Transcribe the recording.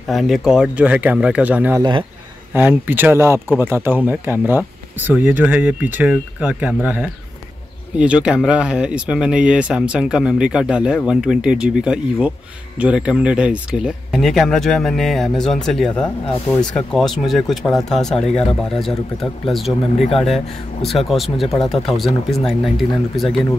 And ये cord जो है कैमरा का जाने वाला है। एंड पीछे वाला आपको बताता हूँ मैं कैमरा। सो ये जो है ये पीछे का कैमरा है। ये जो कैमरा है इसमें मैंने ये सैमसंग का मेमोरी कार्ड डाला है 128 GB का ईवो, जो रिकमेंडेड है इसके लिए। एंड ये कैमरा जो है मैंने अमेज़ोन से लिया था, तो इसका कॉस्ट मुझे कुछ पड़ा था 11,500-12,000 रुपये तक। प्लस जो मेमोरी कार्ड है उसका कॉस्ट मुझे पड़ा था 1000 rupees, 999 rupees. Again वो।